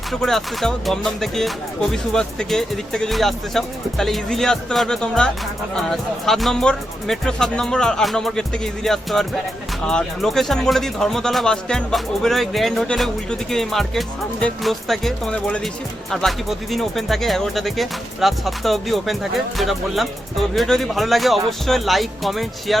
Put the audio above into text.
করে আসতে চাও, দমদম থেকে, কবি সুভাষ থেকে, এদিক থেকে যদি আসতে চাও তাহলে ইজিলি আসতে পারবে তোমরা। 7 নম্বর মেট্রো, 7 নম্বর আর 8 নম্বর গেট থেকে ইজিলি আসতে পারবে। আর লোকেশন বলে দিই, ধর্মতলা বাস স্ট্যান্ড বা ওবেরয় গ্র্যান্ড হোটেলের উল্টো দিকে এই market. Sunday close থাকে, তোমাদের বলে দিয়েছি। আর বাকি প্রতিদিন ওপেন থাকে, 11টা থেকে রাত 7টা অবধি ওপেন থাকে, যেটা বললাম। তো ভিডিওটা যদি ভালো লাগে অবশ্যই like, comment, share.